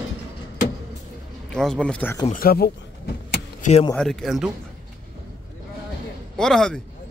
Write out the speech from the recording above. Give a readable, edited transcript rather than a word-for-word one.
اصبر نفتح لكم ال capot. فيها محرك اندو ورا هذه.